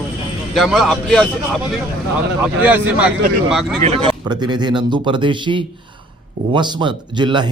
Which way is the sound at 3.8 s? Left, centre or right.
Right.